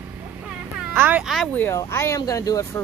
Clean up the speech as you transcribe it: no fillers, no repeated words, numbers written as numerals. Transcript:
I will. I am going to do it for